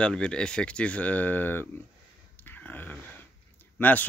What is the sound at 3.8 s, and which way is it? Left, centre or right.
Speech, left.